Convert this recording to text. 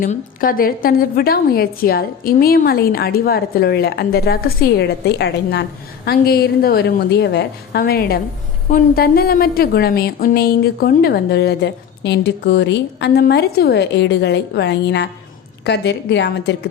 கதிர் தனது விடாமுயற்சியால் இமயமலையின் அடிவாரத்தில் உள்ள அந்த ரகசிய இடத்தை அடைந்தான். அங்கே இருந்த ஒரு முதியவர் அவனிடம், உன் தன்னலமற்ற குணமே உன்னை இங்கு கொண்டு வந்துள்ளது என்று கூறி அந்த மருத்துவ ஏடுகளை வழங்கினார். கதிர் கிராமத்திற்கு